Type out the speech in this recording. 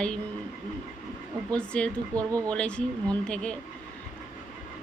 তাই উপোস যেহেতু করবো বলেছি মন থেকে।